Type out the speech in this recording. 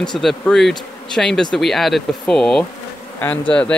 Into the brood chambers that we added before, and